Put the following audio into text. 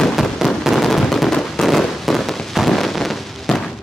(no speech)